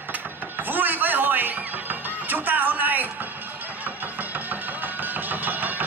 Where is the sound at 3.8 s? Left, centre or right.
Right.